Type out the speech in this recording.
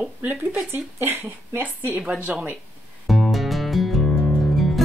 Le plus petit. Merci et bonne journée.